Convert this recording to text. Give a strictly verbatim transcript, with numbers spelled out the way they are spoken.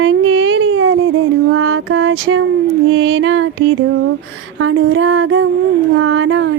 రంగేలి అలెదను ఆకాశం ఏనాటిదో అనురాగం ఆనాటి.